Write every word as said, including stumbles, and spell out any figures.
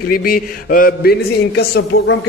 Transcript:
करीबी Benazir income support programme.